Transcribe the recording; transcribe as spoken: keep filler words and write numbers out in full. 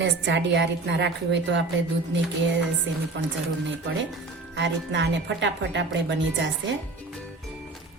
જાડી આ રીતના રાખવી હોય તો આપણે દૂધની કે શેની પણ જરૂર નહીં પડે. આ રીતના આને ફટાફટ આપણે બની જશે.